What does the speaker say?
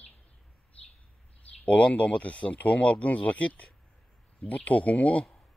Olan domatesten tohum aldığınız vakit bu tohumu